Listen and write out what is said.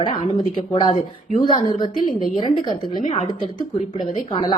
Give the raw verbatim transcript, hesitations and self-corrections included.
அனுமதிக்க கூடாது. யூதா நிருபத்தில் இந்த இரண்டு கருத்துக்களுமே அடுத்தடுத்து குறிப்பிடுவதை காணலாம்.